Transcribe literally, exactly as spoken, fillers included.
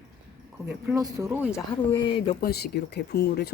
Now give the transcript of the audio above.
거기에 플러스로 이제 하루에 몇 번씩 이렇게 분무를.